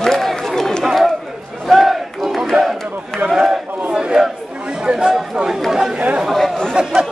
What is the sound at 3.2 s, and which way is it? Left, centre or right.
Speech, centre.